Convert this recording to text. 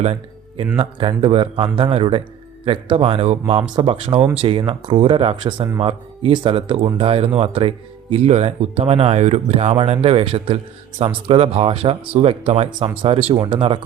എന്ന രണ്ടുപേർ അന്തണരുടെ രക്തപാനവും മാംസഭക്ഷണവും ചെയ്യുന്ന ക്രൂര രാക്ഷസന്മാർ ഈ സ്ഥലത്ത് ഉണ്ടായിരുന്നു അത്രേ. ഇല്വലൻ ഉത്തമനായൊരു ബ്രാഹ്മണന്റെ വേഷത്തിൽ സംസ്കൃത ഭാഷ സുവ്യക്തമായി സംസാരിച്ചുകൊണ്ട് നടക്കും.